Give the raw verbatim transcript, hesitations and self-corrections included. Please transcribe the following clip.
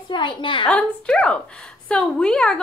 Right now. That's true. So we are